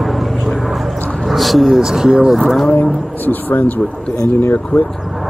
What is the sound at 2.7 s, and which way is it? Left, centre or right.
Speech, left.